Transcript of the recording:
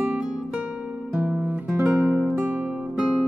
(no speech)